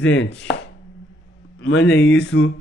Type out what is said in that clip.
Gente, mas é isso.